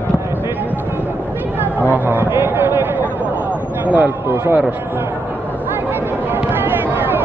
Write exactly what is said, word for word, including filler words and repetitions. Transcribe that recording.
Aha. Paleltuu, sairastuu.